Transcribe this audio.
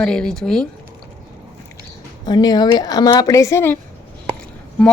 રહેવી જોઈએ. અને હવે આમાં આપણે છે ને.